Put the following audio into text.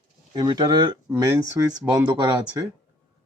এমিটারের main switch বন্ধ করা আছে।